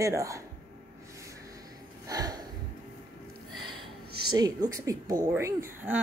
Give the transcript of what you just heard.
Better. See, it looks a bit boring.